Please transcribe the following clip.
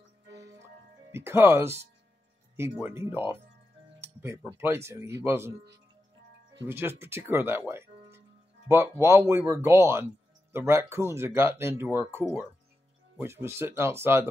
Because he wouldn't eat off paper plates. I mean, he was just particular that way. But while we were gone, the raccoons had gotten into our cooler, which was sitting outside the